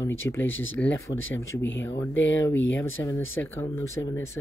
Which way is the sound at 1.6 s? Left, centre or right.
Left.